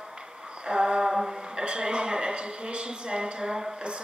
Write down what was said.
A training and education center, a